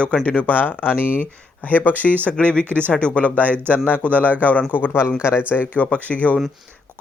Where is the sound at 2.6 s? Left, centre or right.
Right.